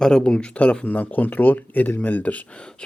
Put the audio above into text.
Arabulucu tarafından kontrol edilmelidir.